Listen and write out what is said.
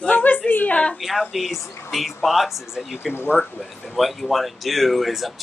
What was the? We have these boxes that you can work with, and what you want to do is up to